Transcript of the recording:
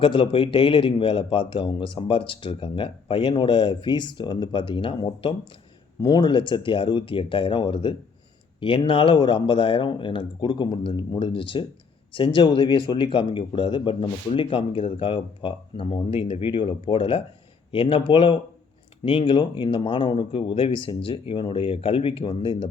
பக்கத்தில் போய் டெய்லரிங் வேலை பார்த்து அவங்க சம்பாரிச்சிட்டு இருக்காங்க. பையனோட ஃபீஸ் வந்து பார்த்திங்கன்னா மொத்தம் 3,68,000 வருது. என்னால் ஒரு 50,000 எனக்கு கொடுக்க முடிஞ்சிச்சு. செஞ்ச உதவியை சொல்லி காமிக்கக்கூடாது, பட் நம்ம சொல்லி காமிக்கிறதுக்காக நம்ம வந்து இந்த வீடியோவில் போடலை. என்னை போல் நீங்களும் இந்த மாணவனுக்கு உதவி செஞ்சு இவனுடைய கல்விக்கு வந்து இந்த.